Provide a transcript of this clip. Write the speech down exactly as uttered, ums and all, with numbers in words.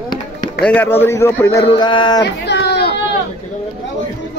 Venga, Rodrigo, primer lugar.